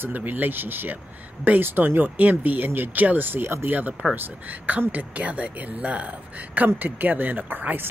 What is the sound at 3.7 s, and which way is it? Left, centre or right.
Speech, right.